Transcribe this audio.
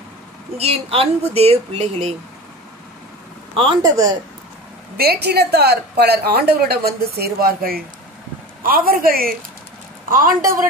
என் அன்பு தேவ பிள்ளைகளே, ஆண்டவர் வேற்றினத்தார் பலர் ஆண்டவரிடம் வந்து சேருவார்கள். அவர்கள் ஆண்டவர்.